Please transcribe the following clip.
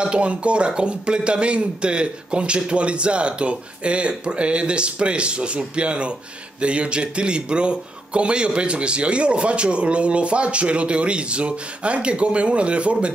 Ancora completamente concettualizzato ed espresso sul piano degli oggetti libro, come io penso che sia. Io lo faccio e lo teorizzo anche come una delle forme.